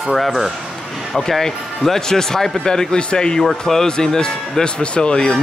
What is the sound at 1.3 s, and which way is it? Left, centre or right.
A man's voice, centre.